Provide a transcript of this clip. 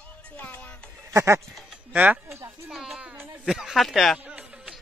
हा? हाथाया।